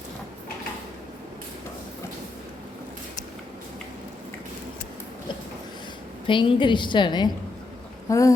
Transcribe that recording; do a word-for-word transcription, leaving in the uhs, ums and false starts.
ഭയങ്കര ഇഷ്ടമാണേ അത്.